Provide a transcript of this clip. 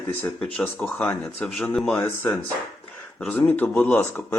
Під час кохання, це вже не має сенсу. Зрозумійте, будь ласка,